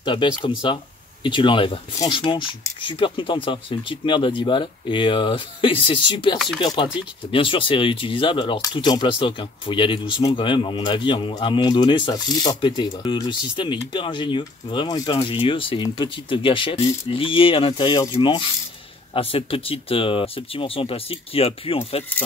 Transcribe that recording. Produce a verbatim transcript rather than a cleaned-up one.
T'abaisses comme ça et tu l'enlèves. Franchement, je suis super content de ça. C'est une petite merde à dix balles et, euh, et c'est super super pratique. Bien sûr, c'est réutilisable. Alors tout est en plastoc, hein. Faut y aller doucement quand même. À mon avis, à un moment donné, ça finit par péter. Le, le système est hyper ingénieux, vraiment hyper ingénieux. C'est une petite gâchette liée à l'intérieur du manche à cette petite, euh, ce petit morceau en plastique qui appuie en fait.